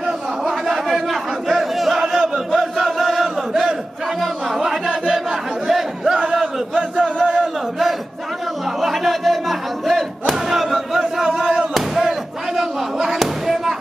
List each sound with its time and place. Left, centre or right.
0.5 s a sound: centre
2.0 s chant: centre
2.5 s battle cry: centre
4.6 s chant: centre
5.7 s crowd: centre
6.3 s chant: centre
8.8 s battle cry: centre
11.7 s a sound: centre